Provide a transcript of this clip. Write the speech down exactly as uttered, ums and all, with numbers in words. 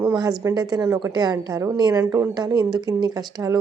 మా హస్బెండ్ అయితే నన్ను ఒకటే అంటారు. నేను అంటూ ఉంటాను, ఎందుకు ఇన్ని కష్టాలు.